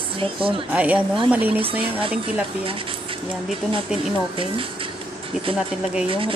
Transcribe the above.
Luto, ay ano, malinis na yung ating tilapia. Yan, dito natin inopen. Dito natin lagay yung